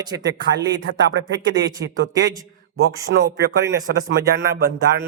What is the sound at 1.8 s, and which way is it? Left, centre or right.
Speech, right.